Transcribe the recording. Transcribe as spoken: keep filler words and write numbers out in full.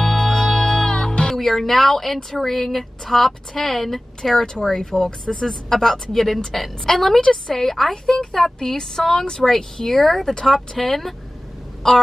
We are now entering top ten territory, folks. This is about to get intense. And let me just say, I think that these songs right here, the top ten, are